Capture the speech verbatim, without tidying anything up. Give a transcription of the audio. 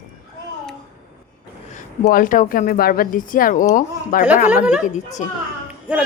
বলটা ওকে আমি বারবার দিচ্ছি আর ও বারবার আমার দিকে দিচ্ছে।